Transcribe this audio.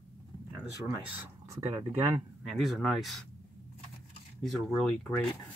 Yeah, these are nice. Let's look at it again. Man, these are nice. These are really great.